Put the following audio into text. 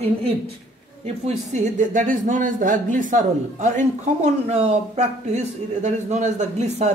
In it, if we see that is known as the glycerol, or in common practice that is known as the glycerin.